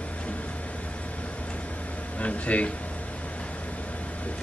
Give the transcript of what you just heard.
I'm going to take